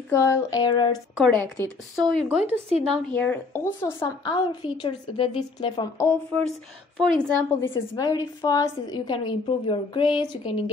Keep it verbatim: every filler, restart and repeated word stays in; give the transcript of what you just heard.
Errors corrected. So you're going to see down here also some other features that this platform offers. For example, this is very fast. You can improve your grades, you can engage.